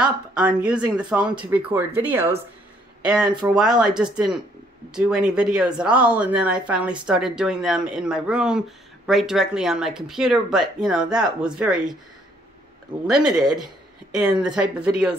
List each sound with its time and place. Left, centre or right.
0.0 s speech: centre
13.0 s speech: centre